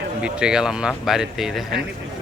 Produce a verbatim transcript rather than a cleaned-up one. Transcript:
ভিতরে গেলাম না, বাইরেতেই দেখেন।